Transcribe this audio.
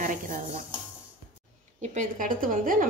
அரைக்கிறது தான். இப்போ இதுக்கு அடுத்து வந்து நம்ம